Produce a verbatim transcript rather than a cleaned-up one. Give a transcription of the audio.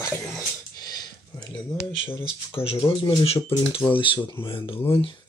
Так він виглядає. Ще раз покажу розміри, щоб орієнтувалися. От моя долонь.